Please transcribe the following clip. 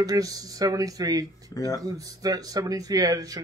Sugars 73. Yeah. Includes 73 added sugar.